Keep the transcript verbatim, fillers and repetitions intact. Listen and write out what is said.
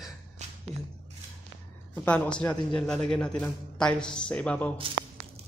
Yan. Ang plano kasi natin dyan, lalagyan natin ng tiles sa ibabaw.